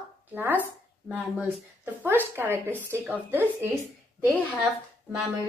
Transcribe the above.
Class mammals. The first characteristic of this is they have mammary.